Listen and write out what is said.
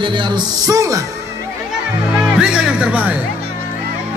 Jadi harus sunglah. Berikan yang terbaik.